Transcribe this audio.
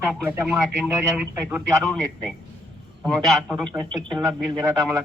त्यामुळे टेंडर या वेबसाईटवरती आढळून येत नाही. त्यामुळे त्या अथॉराइज कन्स्ट्रक्शनला बिल देण्यात आम्हाला.